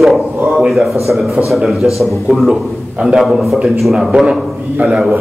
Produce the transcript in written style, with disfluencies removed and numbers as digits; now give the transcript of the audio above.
وإذا فسدت فسد الجسد كله. An da bono faten cuna bono. ألا.